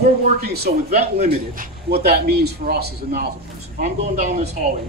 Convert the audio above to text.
We're working, so with vent limited, what that means for us as a nozzle person, if I'm going down this hallway,